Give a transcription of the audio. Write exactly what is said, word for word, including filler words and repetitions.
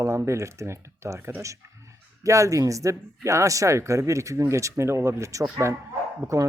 Falan belirtti mektupta arkadaş. Geldiğinizde yani aşağı yukarı bir iki gün gecikmeli olabilir. Çok ben bu konu.